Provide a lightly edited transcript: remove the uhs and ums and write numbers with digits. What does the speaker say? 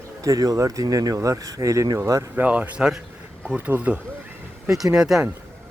Geliyorlar, dinleniyorlar, eğleniyorlar ve ağaçlar kurtuldu. Peki neden?